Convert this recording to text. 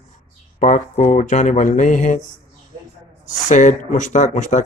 पाक को जाने वाले नहीं हैं, सेड मुश्ताक। मुश्ताक।